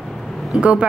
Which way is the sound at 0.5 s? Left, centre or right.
Centre.